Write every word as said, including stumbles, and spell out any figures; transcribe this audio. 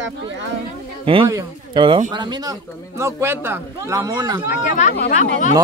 ¿Mm? ¿Qué pasó? Para mí no, no cuenta la mona. Aquí abajo, abajo, abajo. No.